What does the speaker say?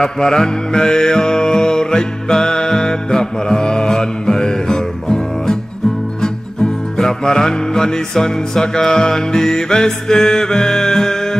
Draf maar aan my ou ryperd, draf maar aan my ou maat. Draf maar aan, want die son sak aan die weste weg.